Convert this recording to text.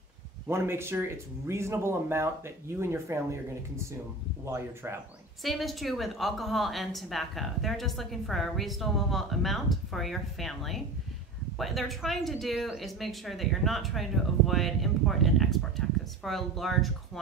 Want to make sure it's reasonable amount that you and your family are going to consume while you're traveling. Same is true with alcohol and tobacco. They're just looking for a reasonable amount for your family. What they're trying to do is make sure that you're not trying to avoid import and export taxes for a large quantity.